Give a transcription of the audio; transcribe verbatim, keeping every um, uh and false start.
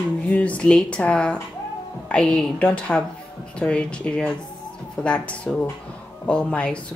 Use later. I don't have storage areas for that, so all my.